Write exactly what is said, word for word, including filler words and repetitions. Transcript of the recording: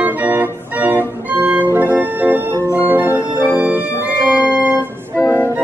(no speech)